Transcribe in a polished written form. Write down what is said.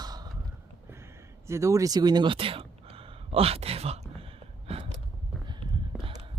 이제 노을이 지고 있는 것 같아요. 와, 대박.